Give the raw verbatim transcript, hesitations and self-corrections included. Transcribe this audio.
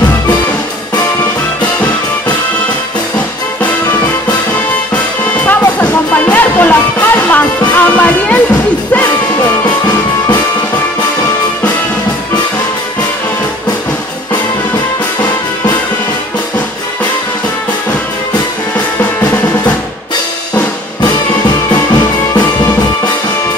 Vamos a acompañar con las palmas a Mariel y Sergio.